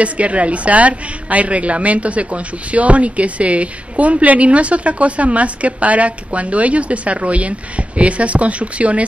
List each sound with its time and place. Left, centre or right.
0.0 s a woman's voice: right